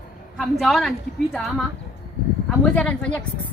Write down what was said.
Hamjaona nikipita ama? Hamwezi hata nifanyia.